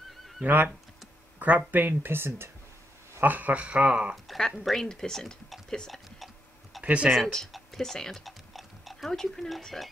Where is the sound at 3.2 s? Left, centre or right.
Right.